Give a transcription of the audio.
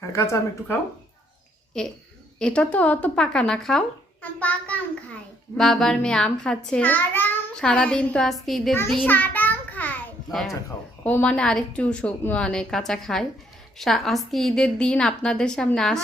হ্যাঁ, কাঁচা আম একটু খাও। এটা তো অত পাকা না, খাও। আমি পাকা আম খাই। বাবার মেয়ে আম খাচ্ছে। সাদা আম। সারাদিন তো আজকে ঈদের দিন। সাদা আম খাই। আচ্ছা খাও। ও মানে আরেকটু মানে কাঁচা খায়। আজকে ঈদের দিন আপনাদের সামনে।